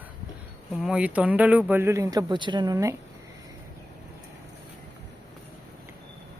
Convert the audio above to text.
అమ్మో, ఈ తొండలు బల్లులు ఇంట్లో బొచ్చడని ఉన్నాయి.